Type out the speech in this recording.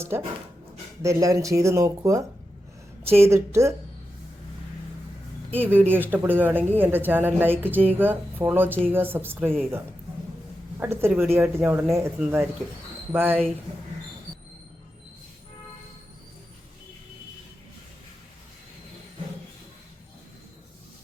ഇതെല്ലാവരും ചെയ്ത് നോക്കുക. ചെയ്തിട്ട് ഈ വീഡിയോ ഇഷ്ടപ്പെടുകയാണെങ്കിൽ എന്റെ ചാനൽ ലൈക്ക് ചെയ്യുക, ഫോളോ ചെയ്യുക, സബ്സ്ക്രൈബ് ചെയ്യുക. അടുത്തൊരു വീഡിയോ ആയിട്ട് ഞാൻ ഉടനെ എത്തുന്നതായിരിക്കും. ബൈ.